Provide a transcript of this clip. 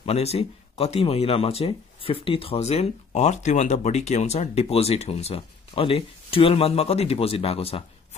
भनेपछि कति महिनामा चाहिँ 50,000 अर त्योभन्दा बढी के हुन्छ? डिपोजिट हुन्छ। अहिले 12 मन्थमा कति डिपोजिट भएको छ?